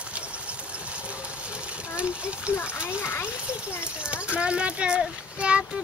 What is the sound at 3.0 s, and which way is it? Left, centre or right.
Speech, left.